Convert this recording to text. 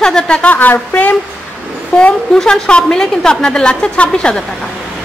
হাজার টাকা, আর frame, foam, cushion সব মিলে কিন্তু আপনাদের লাগছে 26,000 টাকা।